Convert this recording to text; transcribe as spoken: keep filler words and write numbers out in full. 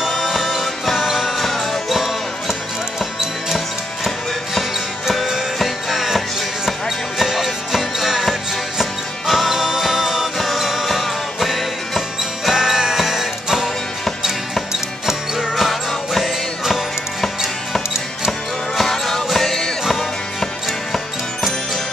On my wall. You and me burning matches, lifting latches on our way back home. We're on our way home. We're on our way home.